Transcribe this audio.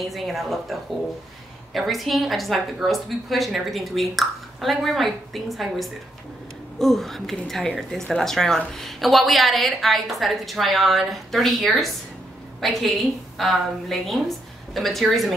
And I love the whole everything. I just like the girls to be pushed and everything to be, I like wearing my things high-waisted. Ooh, I'm getting tired. This is the last try on. And while we at it, I decided to try on 30 Years by Khaite leggings. The material is amazing.